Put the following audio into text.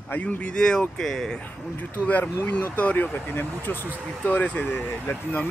Hay un video que un youtuber muy notorio que tiene muchos suscriptores de Latinoamérica.